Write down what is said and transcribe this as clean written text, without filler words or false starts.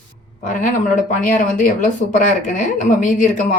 பாருங்கள், நம்மளோட பணியாரம் வந்து எவ்வளோ சூப்பராக இருக்குன்னு. நம்ம மீதி இருக்க